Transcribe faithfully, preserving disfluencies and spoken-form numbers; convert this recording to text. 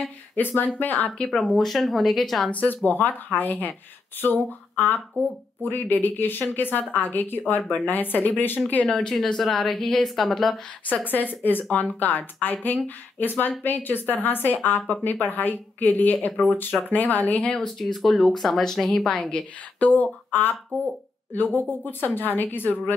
इस मंथ में आपकी प्रमोशन होने के चांसेस बहुत हाई हैं। सो, आपको पूरी डेडिकेशन के साथ आगे की ओर बढ़ना है। सेलिब्रेशन की एनर्जी नजर आ रही है, इसका मतलब success is on cards. I think इस मंथ में जिस तरह से आप अपनी पढ़ाई के लिए अप्रोच रखने वाले हैं उस चीज को लोग समझ नहीं पाएंगे, तो आपको लोगों को कुछ समझाने की जरूरत।